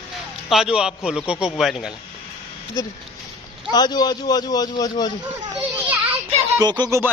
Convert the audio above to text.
आ जाओ, आप खोलो, कोको को बाहर निकालें। इधर आ जाओ, आ जाओ, आ जाओ, आ जाओ, आ जाओ, आ जाओ। कोको को।